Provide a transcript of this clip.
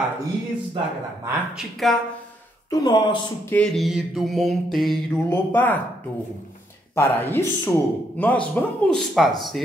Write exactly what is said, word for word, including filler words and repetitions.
Raiz da gramática do nosso querido Monteiro Lobato. Para isso, nós vamos fazer